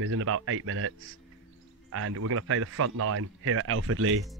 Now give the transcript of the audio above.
Is in about 8 minutes, and we're going to play the front nine here at Elfordleigh.